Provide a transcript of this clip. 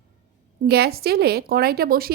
Gas জেলে কড়াইটা বসিয়ে।